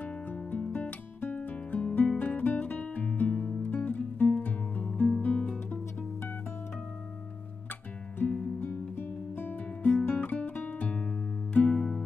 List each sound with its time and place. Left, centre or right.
0.3 s music: left
2.1 s music: left
5.7 s music: left
8.2 s music: left; by 12.0 s centre